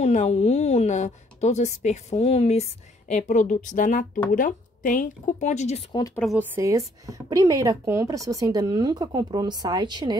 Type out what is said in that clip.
Una, todos esses perfumes, produtos da Natura. Tem cupom de desconto para vocês. Primeira compra, se você ainda nunca comprou no site, né?